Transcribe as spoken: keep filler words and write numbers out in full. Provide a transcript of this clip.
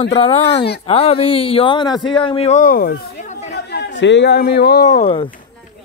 Encontrarán Adi y Joana, sigan mi voz. Sigan mi voz.